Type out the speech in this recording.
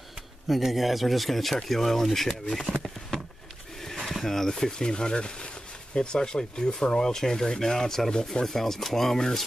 Okay guys, we're just going to check the oil in the Chevy, the 1500. It's actually due for an oil change right now. It's at about 4,000 kilometers.